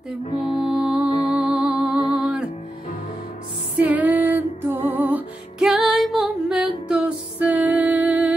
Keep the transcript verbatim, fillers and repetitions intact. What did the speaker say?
Temor. Siento que hay momentos en